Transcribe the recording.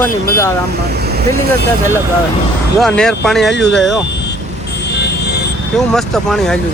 મજા આવે, આમાં ફિલિંગ જ કંઈક અલગ આવે. જો આ નેર પાણી હાલ્યું જાય, જો કેવું મસ્ત પાણી હાલ્યું.